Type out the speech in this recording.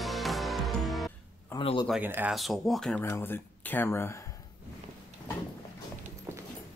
I'm gonna look like an asshole walking around with a camera.